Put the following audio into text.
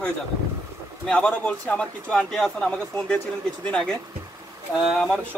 হয়ে যাবে। আমি আবারও বলছি, আমার কিছু আন্টি আছেন আমাকে ফোন দিয়েছিলেন কিছুদিন আগে, আমার।